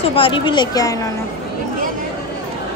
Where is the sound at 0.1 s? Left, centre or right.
Centre.